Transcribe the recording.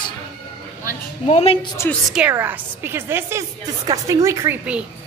Lunch. Moment to scare us, because this is disgustingly creepy.